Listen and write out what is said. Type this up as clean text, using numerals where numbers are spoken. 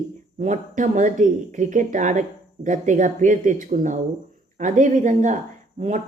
మొట్టమొదటి క్రికెట్ ఆటగత్తెగా పేరు తెచ్చుకున్నావు. అదేవిధంగా.